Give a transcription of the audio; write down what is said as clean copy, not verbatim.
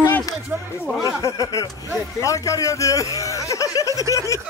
Gente, vamos empurrar. Olha a carinha dele.